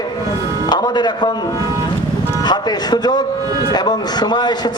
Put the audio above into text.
আমাদের এখন হাতে সুযোগ এবং সময় এসেছে।